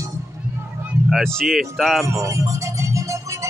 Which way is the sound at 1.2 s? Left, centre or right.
Centre.